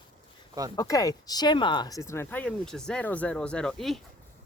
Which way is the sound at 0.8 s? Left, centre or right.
Centre.